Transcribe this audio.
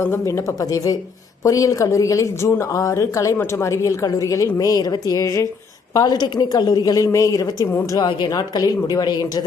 விண்ணப்ப பதிவு. பொறியியல் கல்லூரிகளில் ஜூன் 6, கலை மற்றும் அறிவியல் கல்லூரிகளில் மே 27, பாலிடெக்னிக் கல்லூரிகளில் மே 23 ஆகிய நாட்களில் முடிவடைகின்றது.